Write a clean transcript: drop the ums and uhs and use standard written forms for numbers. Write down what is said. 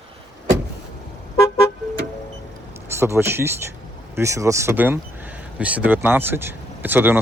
126, 221, 219, 590.